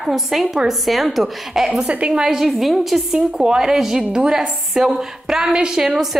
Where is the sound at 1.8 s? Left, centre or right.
Right.